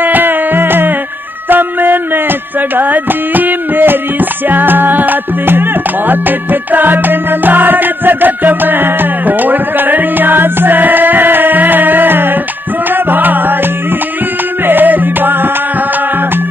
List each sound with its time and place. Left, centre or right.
0.0 s music: right
1.5 s a sound: right
12.9 s music: right
14.7 s music: right